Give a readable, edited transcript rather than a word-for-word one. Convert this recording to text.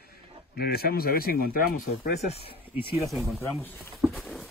Regresamos a ver si encontramos sorpresas y si las encontramos.